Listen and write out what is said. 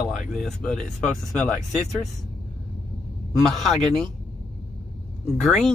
Like this, but it's supposed to smell like citrus, mahogany, green.